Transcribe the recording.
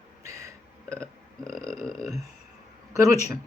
Коротше.